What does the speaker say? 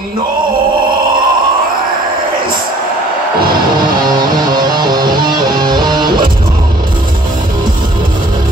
Noise! Let's go!